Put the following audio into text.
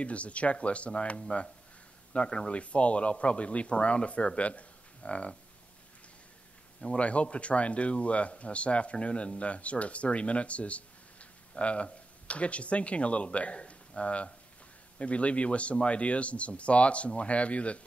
Is the checklist, and I'm not going to really follow it. I'll probably leap around a fair bit. And what I hope to try and do this afternoon in sort of 30 minutes is get you thinking a little bit. Maybe leave you with some ideas and some thoughts and what have you that